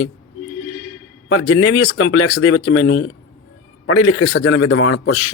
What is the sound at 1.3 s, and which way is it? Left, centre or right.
Speech, left.